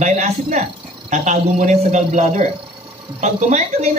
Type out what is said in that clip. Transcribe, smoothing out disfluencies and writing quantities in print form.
Bile acid na. Tatago mo na yan sa gallbladder. Pag kumain ka ngayon.